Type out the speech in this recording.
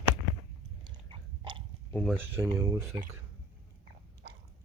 Umaszczenie łusek.